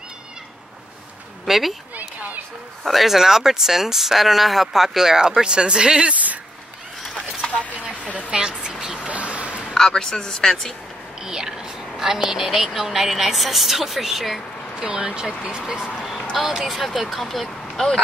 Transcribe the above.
Maybe? Like houses. Oh, there's an Albertsons. I don't know how popular Albertsons is. It's popular for the fancy people. Albertsons is fancy? Yeah. I mean, it ain't no 99 cent store for sure. If you want to check these, please. Oh, these have the complex. Oh,